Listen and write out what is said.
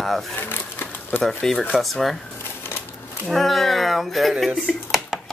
With our favorite customer. Yeah, there it is.